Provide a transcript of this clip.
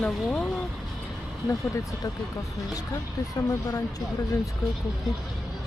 Вола знаходиться така кафешка, той самий баранчик грузинської кухні.